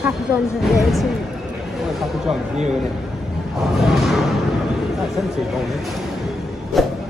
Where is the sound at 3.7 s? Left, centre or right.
Centre.